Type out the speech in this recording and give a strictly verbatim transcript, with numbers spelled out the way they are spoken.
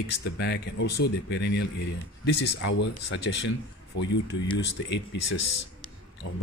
The back and also the perineal area. This is our suggestion for you to use the eight pieces of.